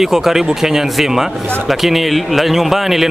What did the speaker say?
Iko karibu Kenya nzima, lakini la nyumbani.